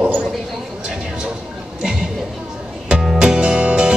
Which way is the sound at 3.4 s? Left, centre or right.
Right.